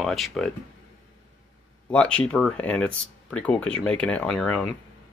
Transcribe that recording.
Much, but a lot cheaper, and it's pretty cool because you're making it on your own.